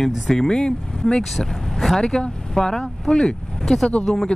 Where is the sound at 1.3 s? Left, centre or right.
Centre.